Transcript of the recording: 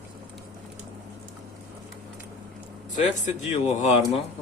Це все діло гарно.